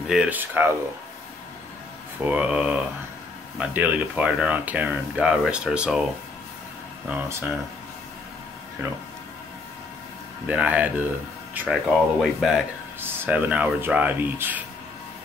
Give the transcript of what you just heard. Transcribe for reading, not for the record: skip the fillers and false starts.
Here to Chicago for my dearly departed Aunt Karen. God rest her soul. You know what I'm saying? You know. Then I had to trek all the way back, 7-hour drive each.